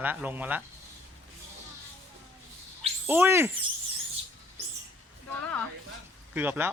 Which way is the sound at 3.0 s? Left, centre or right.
Centre.